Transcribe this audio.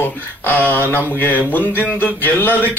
ನಮ್ಗೆ ಮುಂದಿಂದು ಗೆಲ್ಲೋದಕ್ಕೆ.